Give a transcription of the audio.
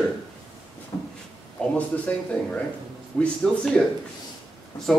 Almost the same thing, right? We still see it. So